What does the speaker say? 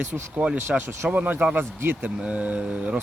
Десь у школі ще щось. Що воно зараз дітям?